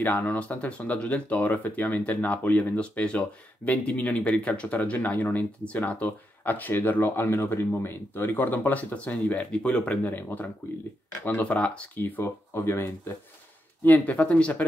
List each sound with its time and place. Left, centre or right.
0.0 s speech: left
12.2 s speech: left
13.8 s speech: left